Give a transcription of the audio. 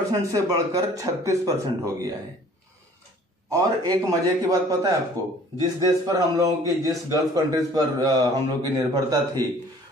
से बढ़कर 36% हो गया है। और एक मजे की बात पता है आपको, जिस देश पर हम लोगों की, जिस गल्फ कंट्रीज पर हम लोग की निर्भरता थी,